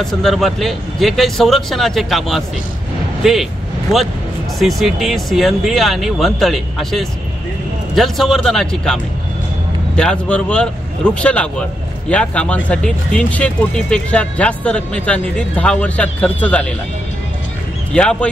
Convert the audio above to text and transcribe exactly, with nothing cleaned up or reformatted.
संदर्भातले जे काही संरक्षणाचे कामं असतील ते व C C T, C N B आणि वनतळे असे जलसंवर्धनाची कामे, त्याचबरोबर वृक्ष लागवड या कामांसाठी तीनशे कोटीपेक्षा जास्त रकमेचा निधी दहा वर्षात खर्च झालेला आहे. यापैकी.